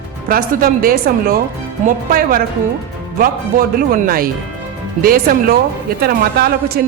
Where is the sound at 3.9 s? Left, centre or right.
Right.